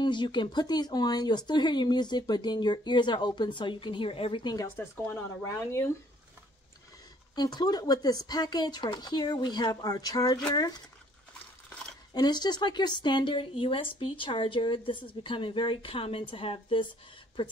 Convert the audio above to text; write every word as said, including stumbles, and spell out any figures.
You can put these on, you'll still hear your music, but then your ears are open so you can hear everything else that's going on around you. Included with this package right here, we have our charger. And it's just like your standard U S B charger. This is becoming very common to have this